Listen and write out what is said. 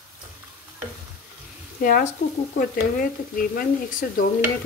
प्याज को कुक होते हुए तकरीबन 1 से 2 मिनट।